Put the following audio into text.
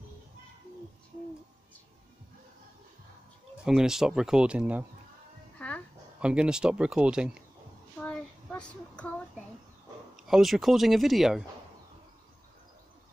I'm going to stop recording now. Huh? I'm going to stop recording. Why? What's recording? I was recording a video.